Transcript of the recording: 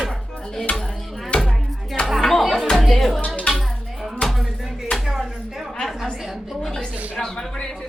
లేదు. అమ్మో, వస్తుంది. ఒకళ్ళిద్దరికి వేసేవాళ్ళు ఉంటే.